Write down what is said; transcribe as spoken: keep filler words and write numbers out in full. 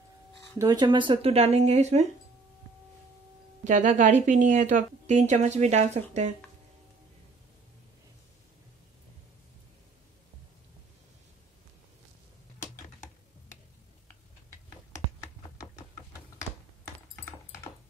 दो चम्मच सत्तू डालेंगे इसमें। ज़्यादा गाढ़ी पीनी है तो आप तीन चम्मच भी डाल सकते हैं।